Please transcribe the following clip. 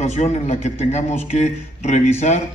En la que tengamos que revisar.